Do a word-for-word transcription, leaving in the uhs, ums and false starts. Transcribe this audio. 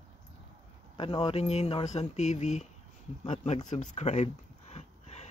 Panoorin niyo yung Norson T V at mag-subscribe.